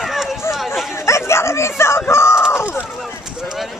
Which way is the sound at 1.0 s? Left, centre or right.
Left.